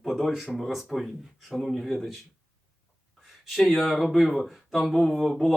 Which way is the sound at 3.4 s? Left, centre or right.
Centre.